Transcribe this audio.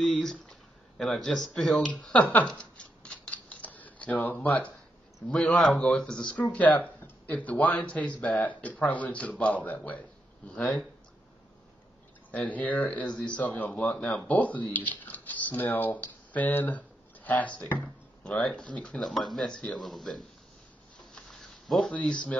These, and I just spilled. You know, but you know how I go, if it's a screw cap, if the wine tastes bad, it probably went into the bottle that way. Okay? And here is the Sauvignon Blanc. Now, both of these smell fantastic. All right? Let me clean up my mess here a little bit. Both of these smell